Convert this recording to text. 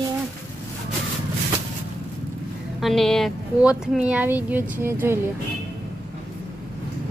અને કોથમી આવી ગયું છે, જોઈ લ્યો.